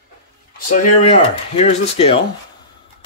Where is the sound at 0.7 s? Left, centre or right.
Left.